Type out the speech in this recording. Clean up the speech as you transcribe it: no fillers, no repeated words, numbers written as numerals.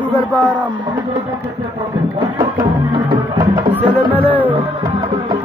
Dugal baaraam. Sélé Mélé.